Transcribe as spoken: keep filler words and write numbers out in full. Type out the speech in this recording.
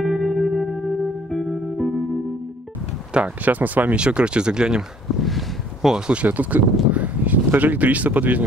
Так, сейчас мы с вами еще, короче, заглянем. О, слушай, а тут даже электричество подведено.